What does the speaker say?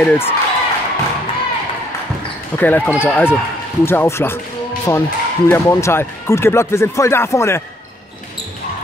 Mädels. Okay, Live-Kommentar. Also, guter Aufschlag von Julia Morgenthal. Gut geblockt, wir sind voll da vorne.